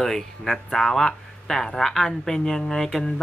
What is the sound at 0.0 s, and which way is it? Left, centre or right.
Speech, centre.